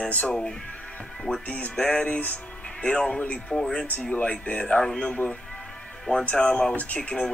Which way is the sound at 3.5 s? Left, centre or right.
Centre.